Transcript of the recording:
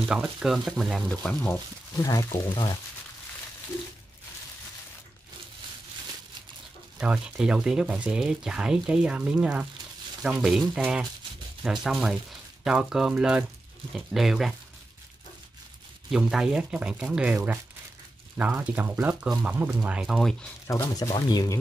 Còn ít cơm chắc mình làm được khoảng 1 đến 2 cuộn thôi à. Rồi thì đầu tiên các bạn sẽ trải cái miếng rong biển ra, rồi xong rồi cho cơm lên đều ra, dùng tay á, các bạn cán đều ra. Đó, chỉ cần một lớp cơm mỏng ở bên ngoài thôi. Sau đó mình sẽ bỏ nhiều những.